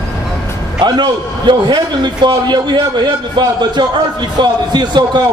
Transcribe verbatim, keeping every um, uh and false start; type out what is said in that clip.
I know your heavenly father, yeah, we have a heavenly father, but your earthly father, is he a so-called